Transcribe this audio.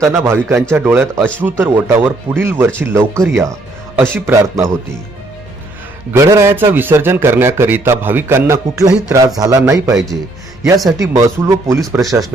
भाविकांच्या डोळ्यात अश्रू तर ओटावर पुढील वर्षी लवकर या अशी प्रार्थना होती. गणरायाचा विसर्जन करण्याकरिता भाविकांना कुठलाही त्रास झाला नाही पाहिजे, यासाठी महसूल व पोलीस प्रशासनाने.